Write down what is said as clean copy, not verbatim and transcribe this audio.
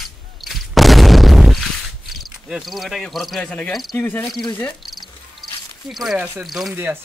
এ, চুকু, এটা কি ঘৰত থৈ আহিছে নেকি? কি কৈছে ৰে, কি কৈছে? কি কৈ আছে, দম দি আছে।